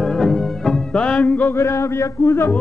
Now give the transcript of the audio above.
Tango grave cuya.